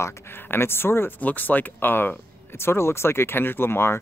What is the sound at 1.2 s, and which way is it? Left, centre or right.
Speech, left.